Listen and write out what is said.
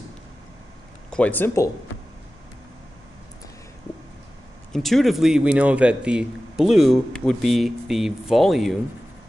Quite simple. Intuitively, we know that the blue would be the volume.